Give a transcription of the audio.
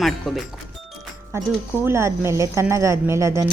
ಮಾಡ್ಕೋಬೇಕು. ಅದು ಕೂಲ್ ಆದಮೇಲೆ, ತಣ್ಣಗಾದ ಮೇಲೆ ಅದನ್ನು.